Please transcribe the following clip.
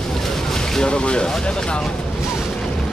你要多几个？